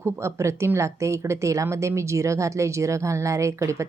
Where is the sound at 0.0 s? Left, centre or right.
Right.